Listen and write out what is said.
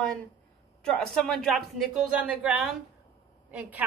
Someone drops nickels on the ground and